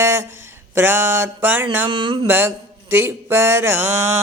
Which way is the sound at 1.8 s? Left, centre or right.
Right.